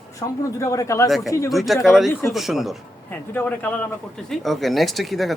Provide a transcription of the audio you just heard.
সম্পূর্ণ দুটা করে কালার করছি, যেগুলো দুইটা কালারই খুব সুন্দর। হ্যাঁ, দুটা করে কালার আমরা করতেছি। ওকে, নেক্সট কি দেখা?